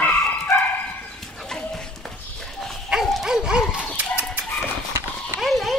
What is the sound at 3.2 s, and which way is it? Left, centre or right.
Dog, centre.